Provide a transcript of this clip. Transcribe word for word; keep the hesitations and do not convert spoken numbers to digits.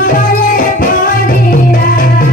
(no speech)